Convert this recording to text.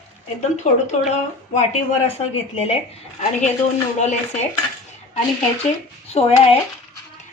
एकदम थोडं थोडं वाटीभर असं घेतलेलं आहे. आणि हे दोन नूडल्स आहे आणि ह्याचे सोया आहे.